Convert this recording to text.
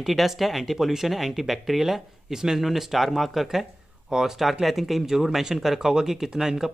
Anti dust है, anti pollution है, anti bacterial है। इसमें इन्होंने स्टार मार्क कर रखा है और स्टार के लिए I think कहीं जरूर मेंशन कर रखा होगा कि कितना इनका।